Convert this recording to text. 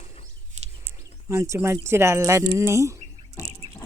మంచి మంచి రాళ్ళన్నీ.